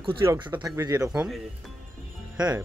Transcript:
কুচির অংশটা থাকবে যেরকম, হ্যাঁ।